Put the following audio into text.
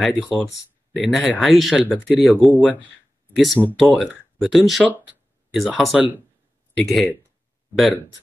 عادي خالص، لأنها عايشه البكتيريا جوه جسم الطائر، بتنشط إذا حصل اجهاد، برد.